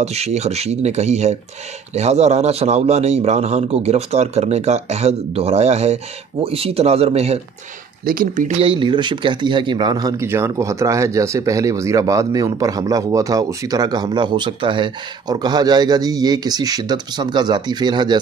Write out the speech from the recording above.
शेख रशीद ने कही है। लिहाजा राना सनाउल्लाह ने इमरान खान को गिरफ़्तार करने का अहद दोहराया है, वो इसी तनाज़ुर में है। लेकिन पीटीआई लीडरशिप कहती है कि इमरान खान की जान को ख़तरा है, जैसे पहले वज़ीराबाद में उन पर हमला हुआ था उसी तरह का हमला हो सकता है और कहा जाएगा जी ये किसी शिद्दत पसंद का ज़ाती फ़ेल है।